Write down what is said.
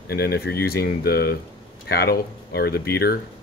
And then if you're using the paddle or the beater,